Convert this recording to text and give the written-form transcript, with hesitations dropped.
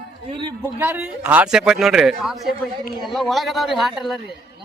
ಇವ್ರಿ ಬುಗ್ಗಾರಿ. Heart shape ಐತಿ ನೋಡ್ರಿ. Heart shape ಐತ್ರಿ, ಎಲ್ಲ ಒಳಗದಾವ್ರಿ ಹಾರ್ಟ್ ಎಲ್ಲ ರೀ.